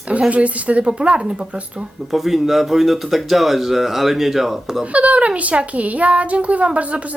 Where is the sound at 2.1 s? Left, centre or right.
Centre.